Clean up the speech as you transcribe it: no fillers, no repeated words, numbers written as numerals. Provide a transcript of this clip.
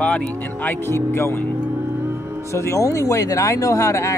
Body, and I keep going. So the only way that I know how to